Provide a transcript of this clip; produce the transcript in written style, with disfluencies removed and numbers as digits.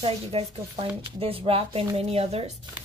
You guys can find this wrap and many others.